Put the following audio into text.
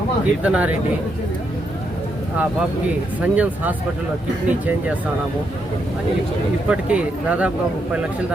కీర్తనారెడ్డి ఆ బాబుకి సంజన్స్ హాస్పిటల్లో కిడ్నీ చేంజ్ చేస్తున్నాము. ఇప్పటికీ దాదాపుగా 30 లక్షల.